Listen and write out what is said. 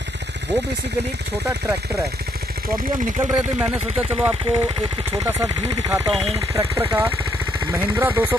वो बेसिकली एक छोटा ट्रैक्टर है। तो अभी हम निकल रहे थे, मैंने सोचा चलो आपको एक छोटा सा व्यू दिखाता हूँ ट्रैक्टर का। महिंद्रा 200।